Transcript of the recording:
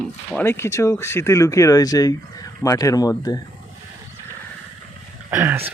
অনেক কিছু স্মৃতি লুকিয়ে রয়েছে এই মাঠের মধ্যে।